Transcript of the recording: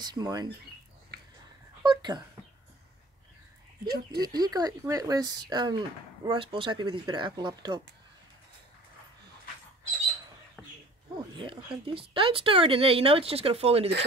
Mine. Vodka. You got, where's Riceball's happy with his bit of apple up top. Oh yeah, I'll have this. Don't stir it in there, you know it's just going to fall into the